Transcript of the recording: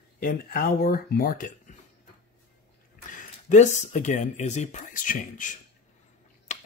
In our market. This, again, is a price change.